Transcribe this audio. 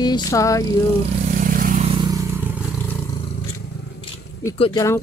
Saya ikut jalan.